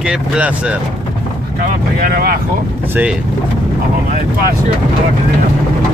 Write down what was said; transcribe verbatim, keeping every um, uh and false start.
Qué placer. Acá va a pegar abajo. Sí. Vamos más despacio, no va a quedar.